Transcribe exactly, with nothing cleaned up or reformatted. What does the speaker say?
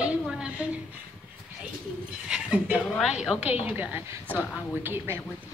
Hey, what happened? Hey. All right. Okay, you guys. So I will get back with you.